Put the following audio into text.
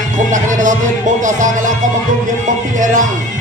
គុំដាក់គ្នាបន្តទៀតបូកតាសាកីឡាករបង្គោលខៀវមកពីអេរ៉ង់។